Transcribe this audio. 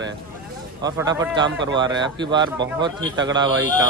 रहे हैं और फटाफट काम करवा रहे हैं। आपकी बार बहुत ही तगड़ा भाई काम।